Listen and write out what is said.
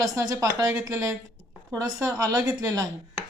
लसणाच्या पाकळ्या घेतलेल्या आहेत, थोडंसं आलं घेतलेलं आहे.